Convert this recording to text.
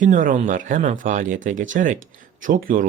Nöronlar hemen faaliyete geçerek çok.